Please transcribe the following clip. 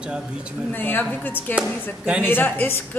बीच में? नहीं, अभी कुछ कह नहीं सकते। मेरा इश्क।